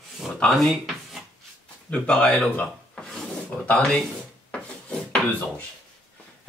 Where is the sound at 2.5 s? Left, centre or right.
Centre.